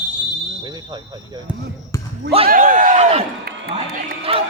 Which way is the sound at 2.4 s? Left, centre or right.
Right.